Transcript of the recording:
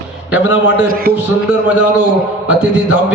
એમના માટે ખૂબ સુંદર મજાનો અતિથિ ધામ.